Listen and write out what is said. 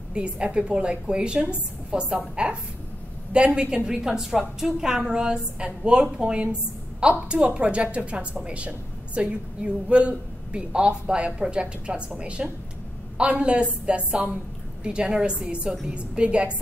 these epipolar equations for some f. Then we can reconstruct two cameras and world points up to a projective transformation. So you will be off by a projective transformation unless there's some degeneracy, so these big